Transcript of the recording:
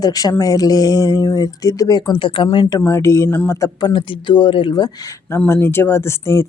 ಕ್ಷಮೆ ಇರಲಿ, ತಿದ್ದಬೇಕು ಅಂತ ಕಮೆಂಟ್ ಮಾಡಿ. ನಮ್ಮ ತಪ್ಪನ್ನು ತಿದ್ದುವವರೆಲ್ವ ನಮ್ಮ ನಿಜವಾದ ಸ್ನೇಹಿತರು.